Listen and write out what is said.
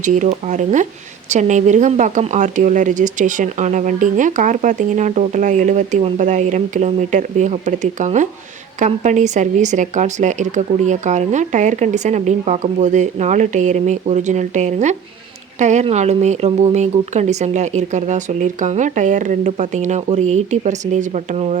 06ங்க. Chennai Virugambakkam ஆர்டிஓவில் registration ஆன வண்டிங்க. Car பார்த்தீங்கன்னா டோட்டலாக 79,000 கிலோமீட்டர் உபயோகப்படுத்தியிருக்காங்க. கம்பெனி சர்வீஸ் ரெக்கார்ட்ஸில் இருக்கக்கூடிய காருங்க. டயர் கண்டிஷன் அப்படின்னு பார்க்கும்போது நாலு டயருமே ஒரிஜினல் டயருங்க. டயர் நாலுமே ரொம்பவுமே குட் கண்டிஷனில் இருக்கிறதா சொல்லியிருக்காங்க. டயர் ரெண்டு பார்த்தீங்கன்னா ஒரு 80% பட்டனோட.